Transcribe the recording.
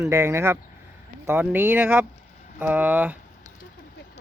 แดงนะครับ ตอนนี้นะครับ